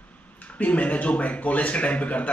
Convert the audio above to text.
भी मैंने जो मैं कॉलेज के टाइम पे करता।